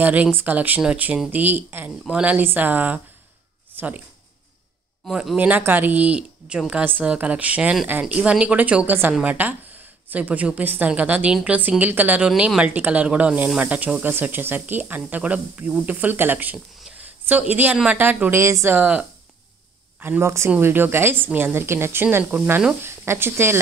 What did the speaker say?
Ear rings collection వచ్చింది. And Mona Lisa, sorry, meenakari jhumkas collection. And ఇవన్నీ కూడా chokers అనమాట. సో ఇప్పుడు చూపిస్తాను కదా, దీంట్లో సింగిల్ కలర్ ఉన్నాయి, మల్టీ కలర్ కూడా ఉన్నాయి అనమాట. చోకర్స్ వచ్చేసరికి అంతా కూడా beautiful collection. So ఇది అనమాట today's unboxing video guys. మీ అందరికీ నచ్చింది అనుకుంటున్నాను. నచ్చితే